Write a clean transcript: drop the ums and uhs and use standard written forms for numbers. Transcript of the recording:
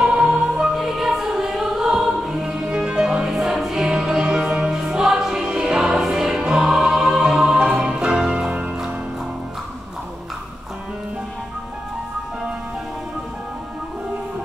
It gets a little lonely, all these empty rooms, just watching the hours slip by.